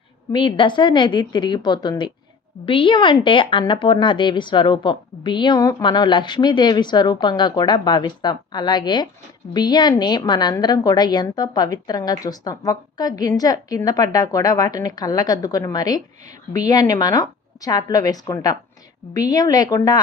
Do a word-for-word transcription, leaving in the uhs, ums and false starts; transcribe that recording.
మీ దశ అనేది తిరిగిపోతుంది. బియ్యం అంటే అన్నపూర్ణాదేవి స్వరూపం. బియ్యం మనం లక్ష్మీదేవి స్వరూపంగా కూడా భావిస్తాం. అలాగే బియ్యాన్ని మనందరం కూడా ఎంతో పవిత్రంగా చూస్తాం. ఒక్క గింజ కింద పడ్డా కూడా వాటిని కళ్ళకద్దుకొని మరీ బియ్యాన్ని మనం చాట్లో వేసుకుంటాం. బియ్యం లేకుండా.